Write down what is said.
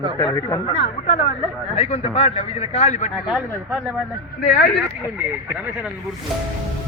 ಐಕೊಂತ ಪಾಡ್ಲೆ ಇದನ್ನ ಖಾಲಿ ಬಟ್ಟಿ. ರಮೇಶನನ್ನು ಬುಡ್ದು.